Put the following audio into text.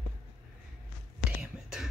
Damn it.